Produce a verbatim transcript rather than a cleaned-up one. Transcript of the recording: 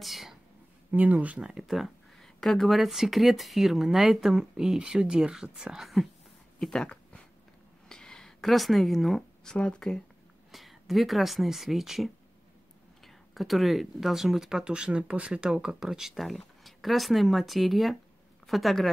не нужно. Это, как говорят, секрет фирмы. На этом и все держится. Итак, красное вино сладкое, две красные свечи, которые должны быть потушены после того, как прочитали. Красная материя, фотография.